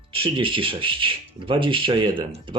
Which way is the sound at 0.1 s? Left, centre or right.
Right.